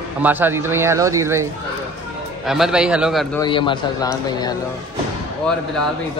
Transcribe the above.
हमारे साथ अजीत भाई, हेलो अजीत भाई, अहमद भाई हेलो कर दो। ये हमारे साथ लान भाई हेलो, और बिलाल भाई।